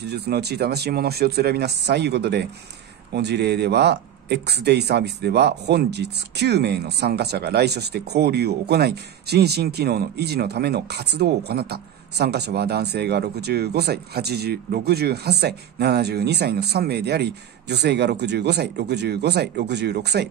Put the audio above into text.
記述のうち正しいものを一つ選びなさいということで、この事例では、X デイサービスでは本日9名の参加者が来所して交流を行い、心身機能の維持のための活動を行った。参加者は男性が65歳、68歳、72歳の3名であり、女性が65歳、65歳、66歳、